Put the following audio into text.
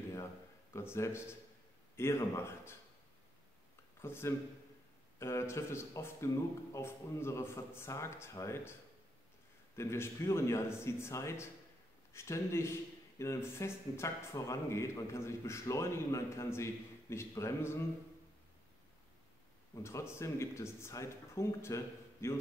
Der Gott selbst Ehre macht. Trotzdem trifft es oft genug auf unsere Verzagtheit, denn wir spüren ja, dass die Zeit ständig in einem festen Takt vorangeht. Man kann sie nicht beschleunigen, man kann sie nicht bremsen. Und trotzdem gibt es Zeitpunkte, die uns